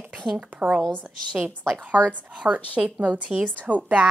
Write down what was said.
Pink pearls shaped like hearts, heart-shaped motifs, tote bag.